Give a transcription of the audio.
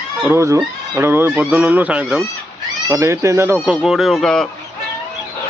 రోజు, అంటే రోజు పొద్దున్న సాయంత్రం. అట్లా అయితే ఏంటంటే ఒక్కొక్క కోడి ఒక.